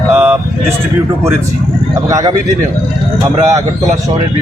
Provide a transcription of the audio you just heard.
ডিস্ট্রিবিউটও করেছি এবং আগামী দিনেও আমরা আগরতলা শহরের।